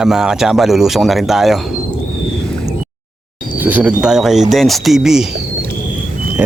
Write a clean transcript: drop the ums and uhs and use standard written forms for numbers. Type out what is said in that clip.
Mga kachamba, lulusong na rin tayo. Susunod na tayo kay Dance TV.